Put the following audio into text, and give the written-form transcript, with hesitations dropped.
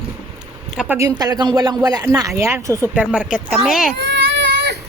Kapag yung talagang walang-wala na, ayan, susupermarket kami.